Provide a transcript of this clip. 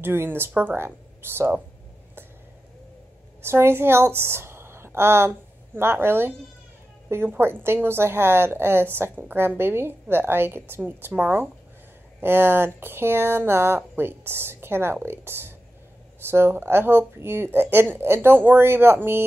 Doing this program. So, is there anything else? Not really. The important thing was I had a second grandbaby that I get to meet tomorrow, and cannot wait. Cannot wait. So I hope you, and don't worry about me.